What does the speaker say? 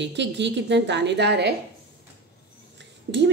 देखिए घी कितना दानेदार है। घी।